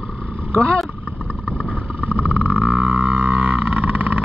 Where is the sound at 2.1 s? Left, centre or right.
Right.